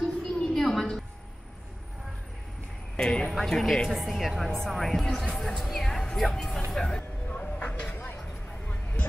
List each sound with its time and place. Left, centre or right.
0.0 s a sound: centre
3.0 s speech: centre
7.0 s vehicle: centre